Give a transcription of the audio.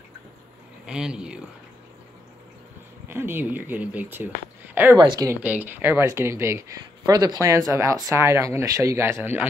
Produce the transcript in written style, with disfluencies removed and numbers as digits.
And you. And you, you're getting big too. Everybody's getting big. Everybody's getting big. Further plans of outside, I'm going to show you guys. I